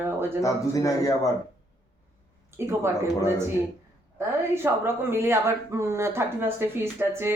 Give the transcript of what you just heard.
ওই জন্য তার দুদিন আগে আবার ইকো পার্কে ঘুরেছি। এই সব রকম মিলিয়ে আবার 31st feast আছে।